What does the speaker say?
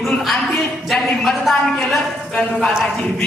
निवडून आणतील. ज्यांनी मतदान केलं, गंडू काकाची.